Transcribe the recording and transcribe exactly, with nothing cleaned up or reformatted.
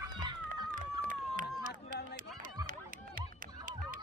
Naturalnego.